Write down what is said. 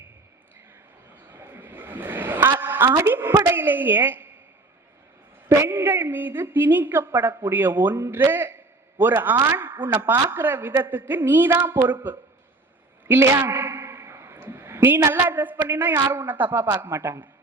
அடிப்படையிலேயே பெண்கள் மீது திணிக்கப்படக்கூடிய ஒன்று, ஒரு ஆண் உன்னை பார்க்கிற விதத்துக்கு நீ தான் பொறுப்பு இல்லையா? நீ நல்லா ட்ரெஸ் பண்ணினா யாரும் உன்னை தப்பா பார்க்க மாட்டாங்க.